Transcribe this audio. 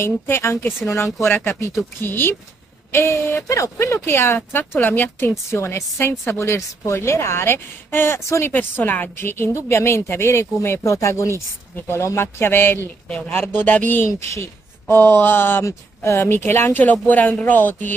Anche se non ho ancora capito chi. Però quello che ha attratto la mia attenzione, senza voler spoilerare, sono i personaggi. Indubbiamente avere come protagonisti Niccolò Machiavelli, Leonardo da Vinci o Michelangelo Buonarroti.